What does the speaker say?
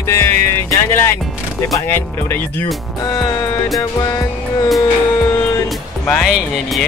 Kita jalan-jalan lepak dengan budak-budak YouTube. Ah, dah bangun. Baiknya dia.